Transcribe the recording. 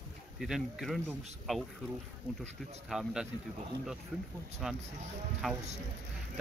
Die den Gründungsaufruf unterstützt haben. Das sind über 125.000.